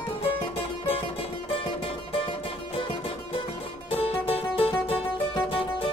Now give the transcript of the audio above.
(no speech)